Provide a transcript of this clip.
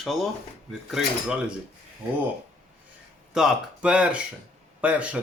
Шало, відкрию жалюзі. О! Так, перше.